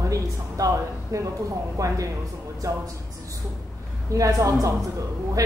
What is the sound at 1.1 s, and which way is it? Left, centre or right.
Speech, right.